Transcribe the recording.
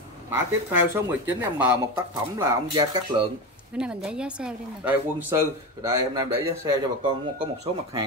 Mã tiếp theo số 19M, một tác phẩm là ông Gia Cát Lượng. Bữa nay mình để giá sale đi nè. Đây quân sư, đây hôm nay để giá sale cho bà con có một số mặt hàng.